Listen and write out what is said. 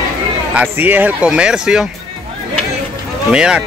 Así es el comercio. Mira.